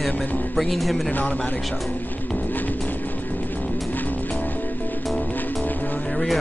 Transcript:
Him and bringing him in an automatic shuttle. Well, here we go.